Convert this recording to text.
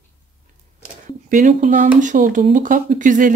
Benim kullanmış olduğum bu kap 250